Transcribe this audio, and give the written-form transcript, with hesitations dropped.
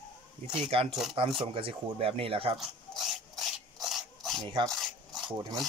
วิธีการตำส้มก็สิขูดแบบนี้แหละครับ นี่ครับ ขูดให้มัน